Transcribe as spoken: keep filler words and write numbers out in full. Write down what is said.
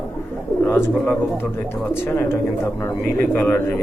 রাজগোল্লা কবুতর দেখতে পাচ্ছেন, এটা কিন্তু আপনার মিলি কালারের।